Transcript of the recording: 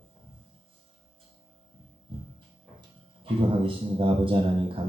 기도하겠습니다. 아버지 하나님.